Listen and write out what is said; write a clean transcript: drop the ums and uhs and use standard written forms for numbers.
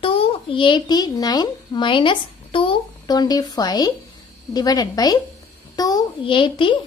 289 minus 225 divided by 280.